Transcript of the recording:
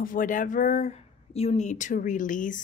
Of whatever you need to release.